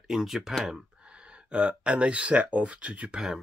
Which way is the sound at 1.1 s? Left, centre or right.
Right.